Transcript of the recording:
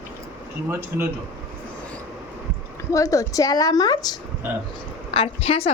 কি মাছ কিনেছো? বলতো চেলা মাছ। হ্যাঁ। আর ফ্যাঁসা।